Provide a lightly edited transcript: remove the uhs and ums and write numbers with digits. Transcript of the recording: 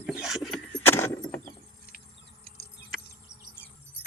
(no speech)